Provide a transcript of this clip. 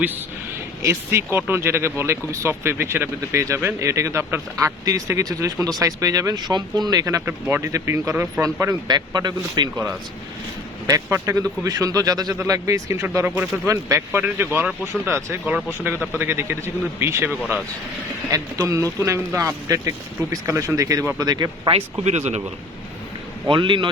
AC cotton যেটাকে বলে, খুবই সফট ফেব্রিক, সেটা কিন্তু পেয়ে যাবেন। এটা কিন্তু আপনার 38 থেকে 46 পর্যন্ত সাইজ পেয়ে যাবেন। সম্পূর্ণ এখানে আপনার বডিতে প্রিন্ট করা, ফ্রন্ট পার্ট এবং ব্যাক পার্টেও কিন্তু প্রিন্ট করা আছে। ব্যাক পার্টটা কিন্তু খুবই সুন্দর। যাদের যাদের লাগবে স্ক্রিনশট দ্বারা করে ফেলতে পারেন। ব্যাক পার্টের যে গলার পোর্শনটা আছে, গলার পোর্শনটা কিন্তু আপনাদেরকে দেখিয়ে দিচ্ছি, কিন্তু বি শেপে করা আছে। একদম নতুন, একদম update two piece collection দেখিয়ে দেবো আপনাদেরকে। প্রাইস খুবই রিজনেবল, অনলি।